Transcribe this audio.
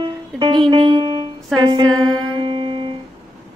নি নি সা সা।